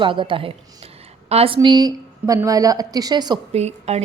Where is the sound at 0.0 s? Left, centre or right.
Right.